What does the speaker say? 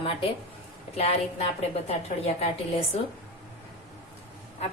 માટે. એટલે આ રીતના આપણે બધા ઠળિયા કાઢી લેશું.